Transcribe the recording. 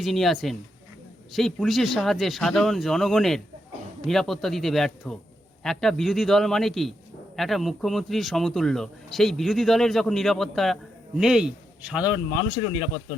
যিনি আছেন, সেই পুলিশের সাহায্যে সাধারণ জনগণের নিরাপত্তা দিতে ব্যর্থ। একটা বিরোধী দল মানে কি একটা মুখ্যমন্ত্রীর সমতুল্য। সেই বিরোধী দলের যখন নিরাপত্তা নেই, সাধারণ মানুষেরও নিরাপত্তা।